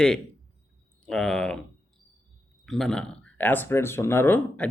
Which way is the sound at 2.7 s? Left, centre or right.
Centre.